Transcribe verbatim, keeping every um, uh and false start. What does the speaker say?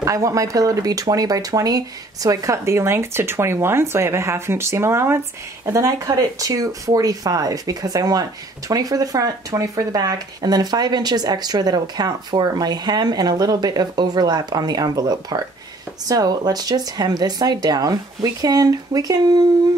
I want my pillow to be twenty by twenty, so I cut the length to twenty-one, so I have a half inch seam allowance, and then I cut it to forty-five because I want twenty for the front, twenty for the back, and then five inches extra that will count for my hem and a little bit of overlap on the envelope part. So let's just hem this side down. We can, we can